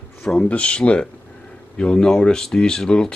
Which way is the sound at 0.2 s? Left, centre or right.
Centre.